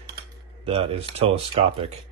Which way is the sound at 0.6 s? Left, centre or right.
Centre.